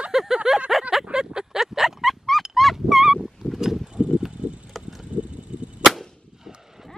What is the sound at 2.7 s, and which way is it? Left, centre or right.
Goose, centre.